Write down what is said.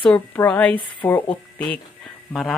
Surprise for Utik.